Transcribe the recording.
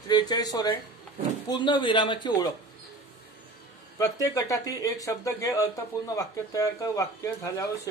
43 वर आहे पूर्ण विरामाची ओळख. प्रत्येक गटातील एक शब्द घे, अर्थपूर्ण वाक्य तयार कर. वाक्य झाल्यावर.